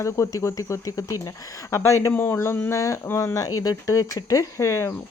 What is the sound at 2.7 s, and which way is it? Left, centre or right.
Speech, left.